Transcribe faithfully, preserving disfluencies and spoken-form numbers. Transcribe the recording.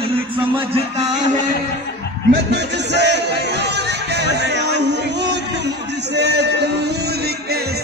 समझता है। मैं तुझसे दूर कैसा हूँ, तू मुझसे दूर कैसा।